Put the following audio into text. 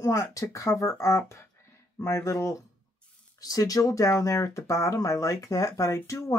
Want to cover up my little sigil down there at the bottom. I like that, but I do